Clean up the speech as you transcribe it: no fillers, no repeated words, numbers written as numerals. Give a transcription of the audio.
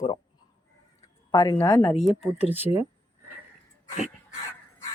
போகிறோம். பாருங்கள், நிறைய பூத்துருச்சு.